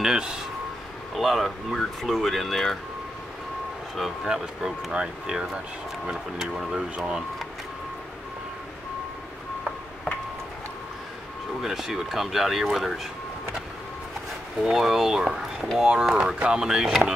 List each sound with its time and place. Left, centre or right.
0.0 s speech: centre
1.1 s speech: centre
3.9 s speech: centre
11.6 s speech: centre
14.6 s speech: centre